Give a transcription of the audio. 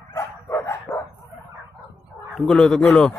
Tunggu lu, tunggu lu.